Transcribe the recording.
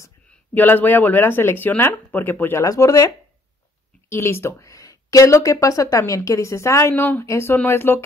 Yo las voy a volver a seleccionar porque pues ya las bordé y listo. ¿Qué es lo que pasa también? Que dices, ay no, eso no es lo